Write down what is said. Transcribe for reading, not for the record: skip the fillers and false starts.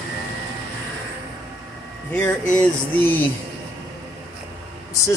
Here is the